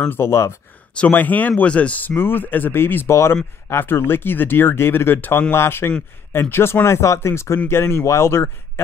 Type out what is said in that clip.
The love. So my hand was as smooth as a baby's bottom after Licky the deer gave it a good tongue lashing. And just when I thought things couldn't get any wilder,